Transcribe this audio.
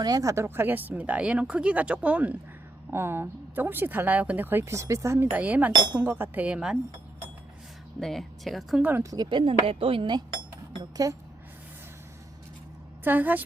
가도록 하겠습니다. 얘는 크기가 조금씩 달라요. 근데 거의 비슷비슷합니다. 얘만 좀 큰 것 같아요. 얘만. 네, 제가 큰 거는 두 개 뺐는데 또 있네. 이렇게. 자,